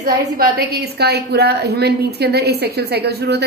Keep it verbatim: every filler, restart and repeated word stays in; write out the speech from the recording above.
जाहिर सी बात है कि इसका एक पूरा ह्यूमन बींग्स के अंदर एसेक्सुअल साइकिल शुरू होता है।